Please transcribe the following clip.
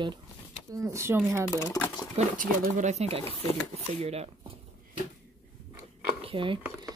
Doesn't show me how to put it together, but I think I can figure it out. Okay.